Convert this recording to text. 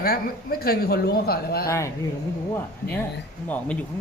ไม่เคยมีคนรู้มาก่อนเลยว่า ใช่พี่เราไม่รู้อ่ะอันเนี้ยบอกมันอยู่ข้าง